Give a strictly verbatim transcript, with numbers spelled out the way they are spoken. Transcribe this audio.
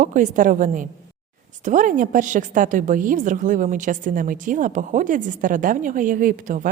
Старовини. Створення перших статуй богів з рухливими частинами тіла походять зі стародавнього Єгипту.